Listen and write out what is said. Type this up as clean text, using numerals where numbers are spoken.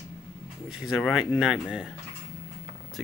which is a right nightmare to